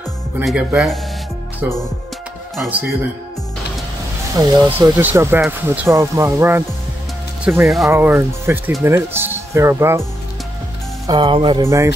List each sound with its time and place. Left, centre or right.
0.4 s speech: centre
2.5 s speech: centre
4.4 s speech: centre
11.1 s speech: centre